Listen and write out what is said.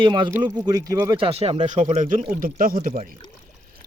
এই মাছগুলো পুকুরে কীভাবে চাষে আমরা সফল একজন উদ্যোক্তা হতে পারি।